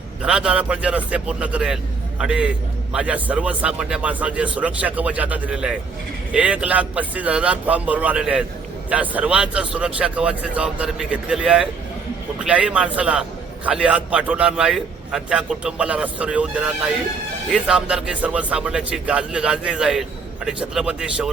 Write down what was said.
घरादारापर्यंत रस्ते पूर्ण करेल आणि माझ्या सर्वसामान्य माणसाला जे सुरक्षा कवच आता दिलेलं आहे, 1,35,000 फॉर्म भरून आलेले आहेत, त्या सर्वांचं सुरक्षा कवचची जबाबदारी मी घेतलेली आहे. कुठल्याही माणसाला खाली हात पाठवणार नाही आणि त्या कुटुंबाला रस्त्यावर येऊन देणार नाही. हीच आमदारकी सर्वसामान्याची गाजली गाजली जाईल आणि छत्रपती शिव.